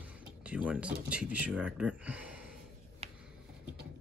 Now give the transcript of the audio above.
Do you want TV show actor?